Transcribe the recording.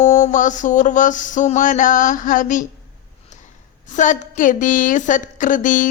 വസൂർവസുമനാഹവി സത്ഗതി സത്കൃതി.